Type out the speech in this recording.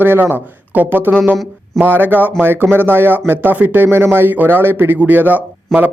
പരിശോധനയിലാണ് കൊപ്പത്ത് നിന്നും മാരക മയക്കുമരുന്നായ മെത്താഫിറ്റൈമനുമായി ഒരാളെ പിടികൂടിയത്.